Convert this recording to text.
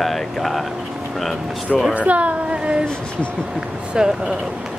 I got from the store. Slide. So.